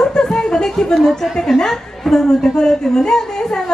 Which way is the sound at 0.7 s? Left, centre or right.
Centre.